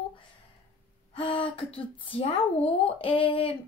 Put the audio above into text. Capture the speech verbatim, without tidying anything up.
А, като цяло е